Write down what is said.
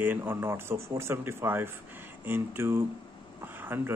Gain or not. So 475 into 100.